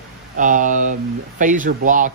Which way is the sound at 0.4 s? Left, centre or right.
Right.